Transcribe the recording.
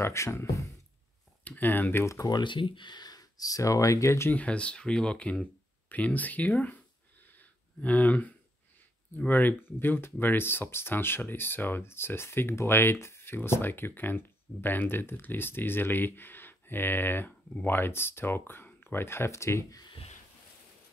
Construction and build quality. So iGaging has three locking pins here. Very built very substantially, so it's a thick blade, feels like you can't bend it at least easily. Wide stock, quite hefty.